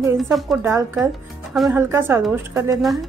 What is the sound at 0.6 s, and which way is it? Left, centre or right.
A woman's voice, centre.